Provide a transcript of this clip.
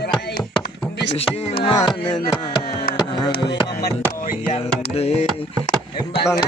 বৃষ্টি মানে না। আমার দয়াল রে।